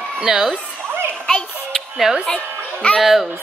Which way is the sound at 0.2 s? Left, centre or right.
Centre.